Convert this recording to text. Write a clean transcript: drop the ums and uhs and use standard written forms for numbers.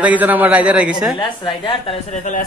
কেইজন আমাৰ ৰাইডাৰ আহি গৈছে। ৰাইডাৰ, তাৰপিছত এইফালে।